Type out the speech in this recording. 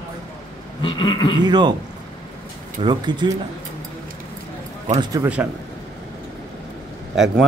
কী রোগ? রোগ কিছুই না, কনস্টিপেশন। এক মাস।